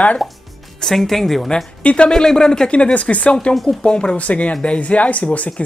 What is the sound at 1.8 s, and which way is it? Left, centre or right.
Speech, left.